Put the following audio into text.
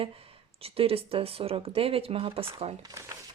449 мегапаскаль.